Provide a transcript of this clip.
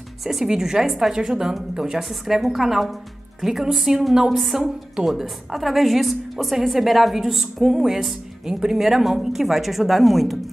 Se esse vídeo já está te ajudando, então já se inscreve no canal, clica no sino na opção todas. Através disso, você receberá vídeos como esse em primeira mão e que vai te ajudar muito.